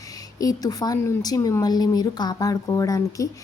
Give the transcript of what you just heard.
ఈ తుఫాన్ నుంచి మిమ్మల్ని మీరు కాపాడుకోవడానికి.